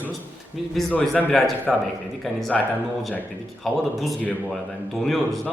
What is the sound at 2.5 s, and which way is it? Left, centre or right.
Speech, centre.